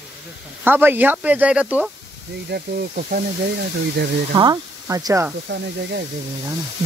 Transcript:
हाँ भाई, यहाँ पे जाएगा तो? ये इधर तो कोसा नहीं जाएगा तो इधर रहेगा। हाँ, अच्छा। कोसा नहीं जाएगा, इधर रहेगा ना।